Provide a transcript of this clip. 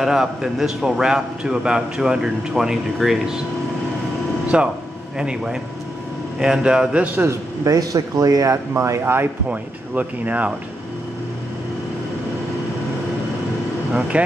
Up, then this will wrap to about 220 degrees. So anyway, and this is basically at my eye point looking out. Okay.